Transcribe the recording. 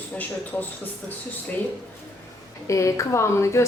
Üstüne şöyle toz fıstık süsleyip kıvamını göstereyim.